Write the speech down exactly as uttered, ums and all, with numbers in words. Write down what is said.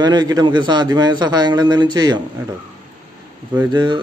നോക്കിയിട്ട് നമുക്ക് സാധ്യമായ സഹായങ്ങൾ എന്തെങ്കിലും ചെയ്യാം കേട്ടോ. ഇപ്പോൾ ഇത്.